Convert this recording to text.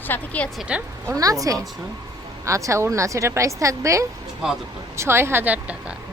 সাথে কি আছে? এটা ওড়না আছে? আচ্ছা, ওড়না আছে। এটা প্রাইস থাকবে 6000 টাকা। 6000 টাকা।